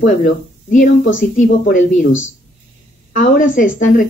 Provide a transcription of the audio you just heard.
Pueblo, dieron positivo por el virus. Ahora se están